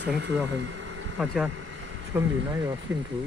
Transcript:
绳子啊，很大家村民还有信徒。